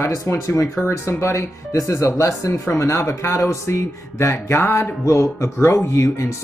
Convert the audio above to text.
I just want to encourage somebody. This is a lesson from an avocado seed that God will grow you in.